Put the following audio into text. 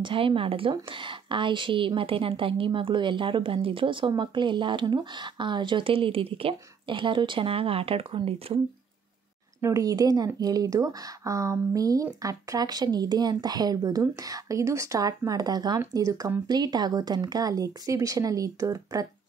Enjoy ಮಾಡಿದ್ಲು. ಆಯುಷಿ ಮತ್ತು ನನ್ನ ತಂಗಿ ಮಗಳು ಎಲ್ಲರೂ ಬಂದಿದ್ದರು. ಸೊ ಮಕ್ಕಳು ಎಲ್ಲರೂ ಜೊತೇಲಿ ಇದ್ದಿದ್ದಕ್ಕೆ ಎಲ್ಲರೂ ಚೆನ್ನಾಗಿ ಆಟಾಡ್ಕೊಂಡಿದ್ರು. ನೋಡಿ, ಇದೇ ನಾನು ಹೇಳಿದ್ದು ಮೇನ್ ಅಟ್ರಾಕ್ಷನ್ ಇದೆ ಅಂತ ಹೇಳ್ಬೋದು. ಇದು ಸ್ಟಾರ್ಟ್ ಮಾಡಿದಾಗ ಇದು ಕಂಪ್ಲೀಟ್ ಆಗೋ ತನಕ ಅಲ್ಲಿ ಎಕ್ಸಿಬಿಷನಲ್ಲಿ ಇದ್ದವ್ರು.